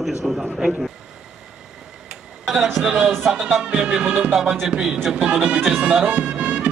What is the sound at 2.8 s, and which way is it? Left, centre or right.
A man's voice, centre.